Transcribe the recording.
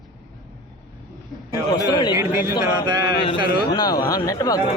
Gate తీసిన తర్వాత ఇస్తారు. ఉన్నావా? నెట్ బాకు.